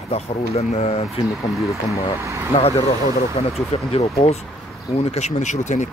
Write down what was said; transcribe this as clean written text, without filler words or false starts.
آخر ولا نفيلميكم ندير لكم. حنا غادي نروحوا دروك أنا توفيق نديرو pause ونكاش ما نشرو ثاني.